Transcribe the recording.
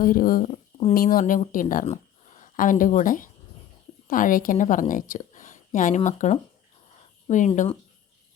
ഒരു ഉണ്ണി എന്ന് പറഞ്ഞ കുട്ടിയുണ്ടായിരുന്നു, അവന്റെ കൂടെ താഴേക്ക് തന്നെ പറഞ്ഞയച്ചു. ഞാനും മക്കളും വീണ്ടും.